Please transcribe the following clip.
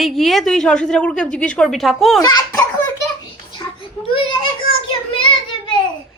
গিয়ে তুই সরস্বতী ঠাকুরকে জিজ্ঞেস করবি, ঠাকুর ঠাকুরকে মেরে দেবে।